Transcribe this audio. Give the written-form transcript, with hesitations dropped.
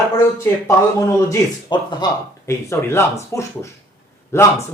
তারপরে হচ্ছে পালমোনোলজিস্ট, অর্থাৎ হার্ট, এই সরি লাংস, ফুসফুস, লাংস।